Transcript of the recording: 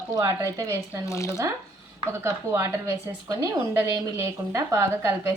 Water అయితే వేస్తున్నాను. ముందుగా ఒక కప్పు వాటర్ వేసేసుకొని ఉండలేమి లేకుండా బాగా.